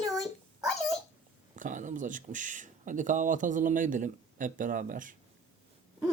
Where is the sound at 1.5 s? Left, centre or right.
Right.